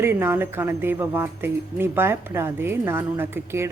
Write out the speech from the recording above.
நாளுக்கான தேவ வார்த்தை: நீ பயப்படாதே, நான் உனக்கு.